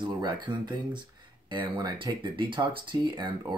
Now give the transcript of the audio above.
Little raccoon things. And when I take the detox tea and or